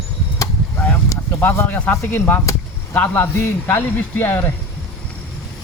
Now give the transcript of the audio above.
আজকে বাজার গিয়ে সাথে কিনবাম, গাদলা দিন কালি বৃষ্টি আয় রে।